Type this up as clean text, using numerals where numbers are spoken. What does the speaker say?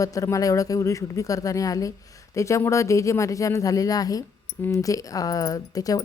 तर मला एवढं काही व्हिडिओ शूट बी करता नाही आले. त्याच्यामुळं जे जे माझ्याच्यानं झालेलं आहे, म्हणजे त्याच्या.